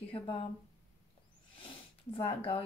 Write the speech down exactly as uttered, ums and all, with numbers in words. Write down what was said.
Chyba waga.